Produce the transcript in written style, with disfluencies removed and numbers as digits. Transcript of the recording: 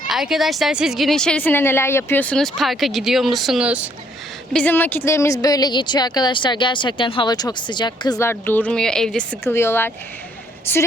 Arkadaşlar, siz gün içerisinde neler yapıyorsunuz? Parka gidiyor musunuz? Bizim vakitlerimiz böyle geçiyor arkadaşlar. Gerçekten hava çok sıcak. Kızlar durmuyor, evde sıkılıyorlar. Sürekli.